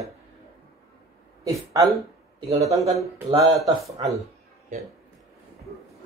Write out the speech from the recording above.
If'al, tinggal datangkan la taf'al. Ya.